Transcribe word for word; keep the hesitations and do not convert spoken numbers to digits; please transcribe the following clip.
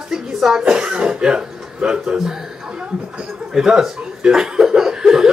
Sticky socks. Yeah, that does. It does. Yeah.